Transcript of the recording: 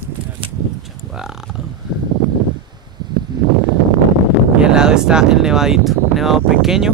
Wow. Y al lado está el nevadito, un nevado pequeño.